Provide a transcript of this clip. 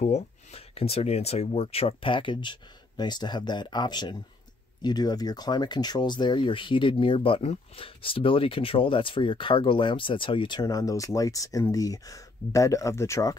Cool. Considering it's a work truck package, nice to have that option. You do have your climate controls there, your heated mirror button, stability control, that's for your cargo lamps. That's how you turn on those lights in the bed of the truck.